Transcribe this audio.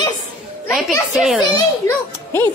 Epic fail. Look. Hey,